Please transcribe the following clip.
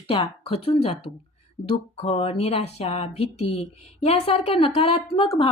खचून जातो. दुःख, निराशा, भीती यासारख्या नकारात्मक.